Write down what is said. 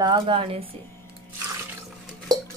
లాగా అనేసి.